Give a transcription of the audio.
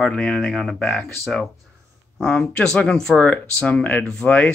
Hardly anything on the back. So just looking for some advice.